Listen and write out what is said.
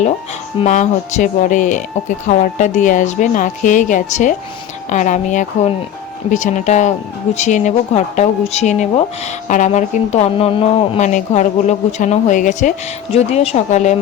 মা হচ্ছে পরে ওকে খাবারটা দিয়ে আসবে, না খেয়ে গেছে। আর আমি এখন বিছানাটা গুছিয়ে নেব, ঘরটাও গুছিয়ে নেব। আর আমার কিন্তু অন্য অন্য মানে ঘরগুলো গুছানো হয়ে গেছে, যদিও সকালে।